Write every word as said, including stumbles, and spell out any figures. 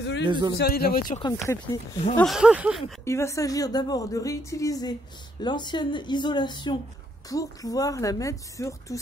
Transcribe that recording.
Désolée, je me suis servi de la voiture comme trépied. Il va s'agir d'abord de réutiliser l'ancienne isolation pour pouvoir la mettre sur tout.